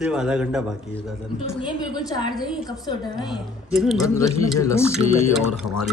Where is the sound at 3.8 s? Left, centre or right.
Centre.